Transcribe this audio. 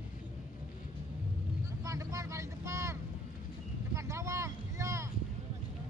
Depan, depan, paling depan. Depan gawang, iya.